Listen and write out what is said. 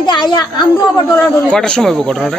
আইয়া আমরা আবার ডলাডলি। কটার সময় হইবো ঘটনাটা?